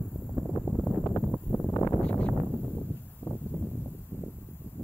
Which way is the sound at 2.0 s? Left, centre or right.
Left.